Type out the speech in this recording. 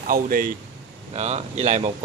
Audi đó, với lại một.